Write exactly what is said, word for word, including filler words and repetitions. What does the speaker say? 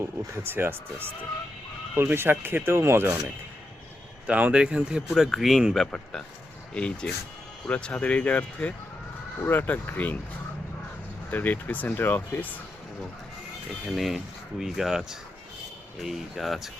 উঠেছে আস্তে আস্তে। কলমি শাক খেতেও মজা অনেক। তো আমাদের এখান থেকে পুরো গ্রিন ব্যাপারটা, এই যে পুরো ছাদের এই জায়গার থেকে পুরোটা গ্রিন। এটা রেড ক্রিসেন্টের অফিস এবং এখানে পুঁই গাছ, এই গাছ।